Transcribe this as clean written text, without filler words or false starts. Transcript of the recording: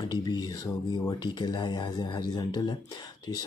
DB हो गई, vertical है या हॉरिजॉन्टल है, तो ये।